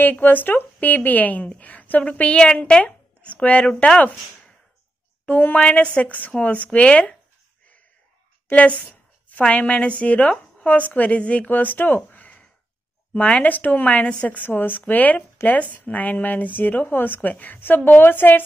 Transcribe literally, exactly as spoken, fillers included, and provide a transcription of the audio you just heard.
Equals to PB అయింది. So ఇప్పుడు PA అంటే square root of two minus x whole square plus five minus zero whole square is equals to minus two minus x whole square plus nine minus zero whole square. So both sides.